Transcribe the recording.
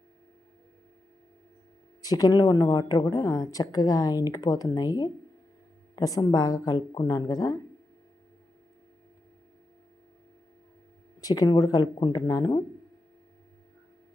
చికెన్లో ఉన్న వాటర్ కూడా చక్కగా ఇనికిపోతున్నాయి. రసం బాగా కలుపుకున్నాను కదా, చికెన్ కూడా కలుపుకుంటున్నాను.